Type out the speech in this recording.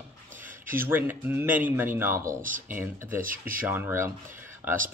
She's written many, many novels in this genre.